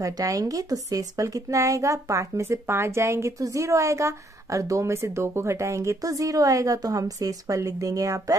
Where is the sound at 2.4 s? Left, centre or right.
Right.